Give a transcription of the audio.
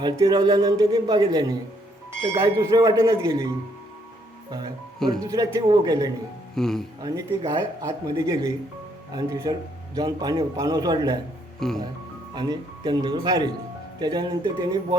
खालती रावल्यानंतर ती बघितल्यानी तर गाय दुसऱ्या वाटेनच गेली. हय. परत दुसऱ्याक ती उभं केल्यानी आणि ती गाय आतमध्ये गेली आणि थंयसर जावन पाणी पानो सोडल्या आणि त्यानंतर भायर येयली. त्याच्यानंतर त्यांनी.